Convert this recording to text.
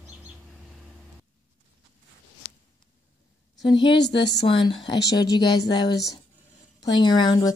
So and here's this one I showed you guys that I was playing around with.